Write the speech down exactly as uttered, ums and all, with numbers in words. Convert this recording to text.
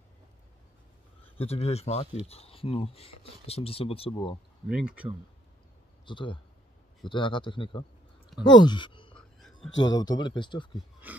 Jo, ty běžeš mlátit. No, to jsem přesně potřeboval. Wing Chun. Co to je? Je to nějaká technika? Ano. Oh, to, to, to byly pěsťovky.